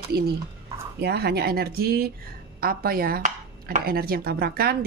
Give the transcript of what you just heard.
ini. Ya, hanya energi apa ya? Ada energi yang tabrakan.